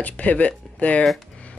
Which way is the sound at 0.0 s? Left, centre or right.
Left.